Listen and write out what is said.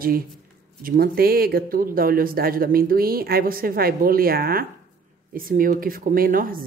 De manteiga, tudo, da oleosidade do amendoim. Aí você vai bolear. Esse meu aqui ficou menorzinho.